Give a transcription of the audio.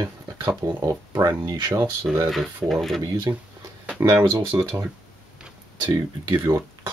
A couple of brand new shafts, so they're the four I'm going to be using. Now is also the time to give your